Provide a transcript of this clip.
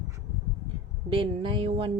เด่นในวัน